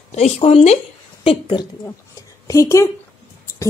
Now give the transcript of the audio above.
तो इसको हमने टिक कर दिया, ठीक है।